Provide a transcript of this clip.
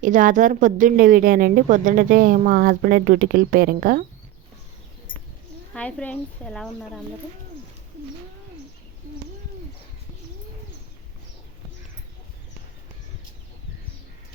ఇది ఆదివారం పొద్దుండే వీడియోనండి. పొద్దున్నైతే మా హస్బెండ్ డ్యూటీకి వెళ్ళిపోయారు. ఇంకా హాయ్ ఫ్రెండ్స్, ఎలా ఉన్నారు అందరూ?